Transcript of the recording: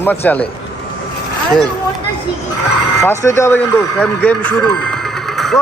চালে সেই ফার্স্ট হইতে হবে কিন্তু, গেম শুরু।